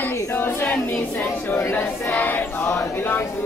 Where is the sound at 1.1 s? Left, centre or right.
Left.